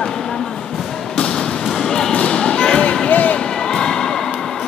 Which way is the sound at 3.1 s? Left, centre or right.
Left.